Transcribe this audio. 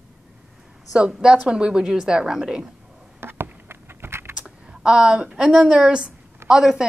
So that's when we would use that remedy. And then there's other things.